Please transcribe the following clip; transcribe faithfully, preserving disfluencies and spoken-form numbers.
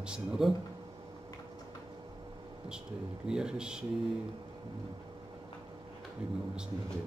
Oder? Das ist der griechische. Irgendwo müssen wir.